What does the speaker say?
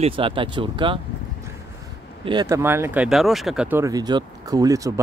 Улица Ататюрка. И это маленькая дорожка, которая ведет к улице